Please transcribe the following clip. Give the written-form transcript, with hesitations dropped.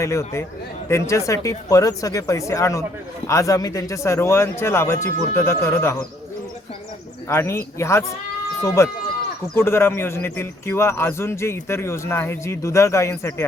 राहिले होते, त्यांच्यासाठी परत सगळे पैसे आणून आज आम्ही त्यांच्या सर्वांच्या लाभाची पूर्तता करत आहोत. आणि ह्याच सोबत कुक्कुटग्राम योजनेतील किंवा अजून जे इतर योजना आहे जी दुधाळ गायींसाठी.